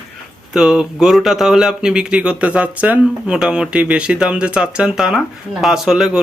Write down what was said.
তো গরুটা তাহলে আপনি বিক্রি করতে চাচ্ছেন, মোটামুটি বেশি দাম যে চাচ্ছেন তা না, 5 হলে।